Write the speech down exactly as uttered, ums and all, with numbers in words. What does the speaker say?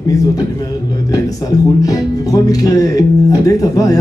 מי זאת? אני אומר, לא יודע, היא נסעה לחו"ל. ובכל מקרה, הדייט הבא היה.